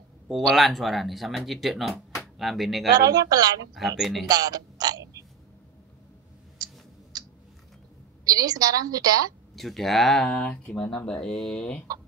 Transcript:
Pelan suarane, sampean cidekno lambene karo Suaranya pelan. HP ini. Bentar, bentar. Ini sekarang sudah? Sudah, gimana, Mbak E?